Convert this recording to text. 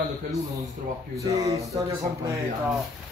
Che l'uno non si trova più da Sì, storia chissà quanti completa. anni.